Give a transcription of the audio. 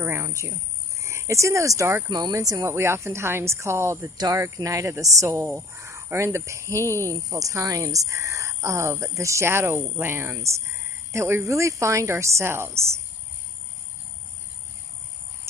Around you. It's in those dark moments, in what we oftentimes call the dark night of the soul, or in the painful times of the shadowlands, that we really find ourselves.